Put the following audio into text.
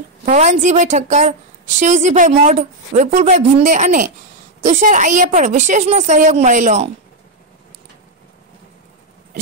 ભવાનજીભાઈ ઠક્કર, શિવજીભાઈ મોઢ, વિપુલભાઈ ભિંદે અને તુષાર આઈયા પણ વિશેષનો સહયોગ મળેલો.